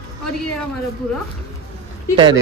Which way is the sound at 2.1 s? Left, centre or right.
Centre.